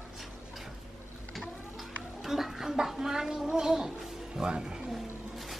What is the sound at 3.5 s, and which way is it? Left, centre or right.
Music, centre.